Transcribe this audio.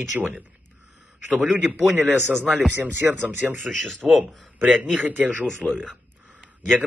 Ничего нет. Чтобы люди поняли и осознали всем сердцем, всем существом при одних и тех же условиях.